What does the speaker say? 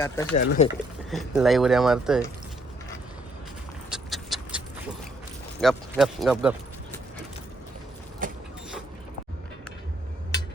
आताशी आलोय, लाई उड्या मारतोय. गप गप गप गप.